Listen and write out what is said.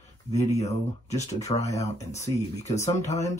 video just to try out and see, because sometimes